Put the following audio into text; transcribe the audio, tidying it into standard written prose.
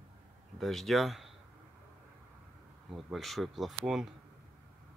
Дождя. Вот большой плафон.